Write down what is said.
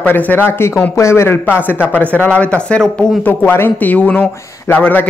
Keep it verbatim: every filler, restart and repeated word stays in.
Aparecerá aquí, como puedes ver el pase, te aparecerá la beta cero punto cuarenta y uno. La verdad que